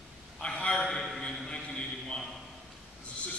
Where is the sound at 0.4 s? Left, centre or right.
Centre.